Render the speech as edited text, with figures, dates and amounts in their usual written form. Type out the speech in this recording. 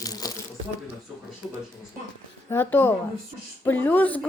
Вот так вот расслабленно, все хорошо, дальше у нас. Готово. Плюс.